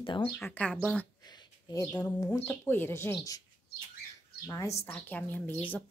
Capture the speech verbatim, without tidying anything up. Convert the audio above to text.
Então, acaba é, dando muita poeira, gente. Mas tá aqui a minha mesa.